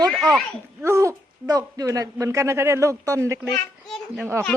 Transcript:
ดออกลูกดกอยู่นะเหมือนกันนะคะเนี่ยลูกต้นเล็กๆยังออกลูก